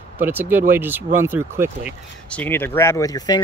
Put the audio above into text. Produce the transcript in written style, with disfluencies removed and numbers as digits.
But it's a good way to just run through quickly. So you can either grab it with your finger.